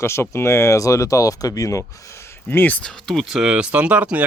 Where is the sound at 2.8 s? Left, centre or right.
Centre.